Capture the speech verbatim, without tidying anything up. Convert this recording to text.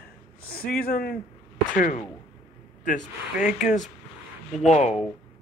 Season two. This biggest blow.